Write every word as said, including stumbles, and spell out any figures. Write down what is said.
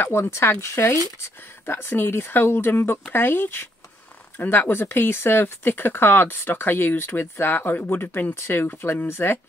That one tag shaped. That's an Edith Holden book page. And that was a piece of thicker cardstock I used with that, or it would have been too flimsy.